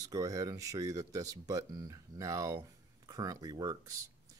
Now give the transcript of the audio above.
Just go ahead and show you that this button now currently works.